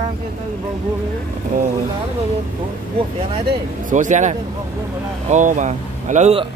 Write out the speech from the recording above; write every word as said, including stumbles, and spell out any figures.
គេទៅបងវង អូ បួសទាំងហើយទេ ស្រួលស្ទះដែរអូបាទឥឡូវ។